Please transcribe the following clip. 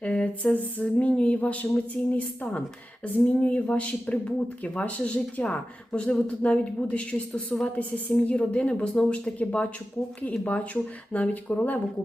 Це змінює ваш емоційний стан, змінює ваші прибутки, ваше життя. Можливо, тут навіть буде щось стосуватися сім'ї, родини, бо знову ж таки бачу кубки і бачу навіть королеву кубків.